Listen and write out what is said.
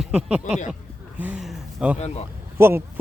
ตัวเนี่ย เอา แม่นบ่ พ่วง